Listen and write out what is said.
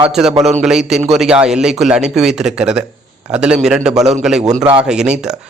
ராட்சத பலூன்களை தென்கொரியா எல்லைக்குள் அனுப்பி வைத்திருக்கிறது. அதிலும் 2 பலூன்களை ஒன்றாக இணைத்து